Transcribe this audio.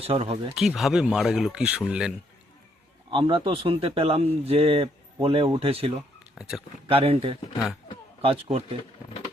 বছর হবে। কিভাবে মারা গেল কি শুনলেন? আমরা তো শুনতে পেলাম যে পোলে উঠেছিল। আচ্ছা। কারেন্টে কাজ করতে।